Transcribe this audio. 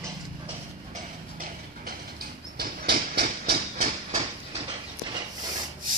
(no speech)